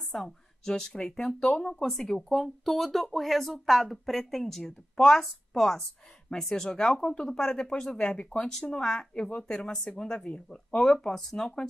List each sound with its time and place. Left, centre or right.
0.1 s speech: centre
1.9 s speech: centre
8.5 s speech: centre
10.8 s speech: centre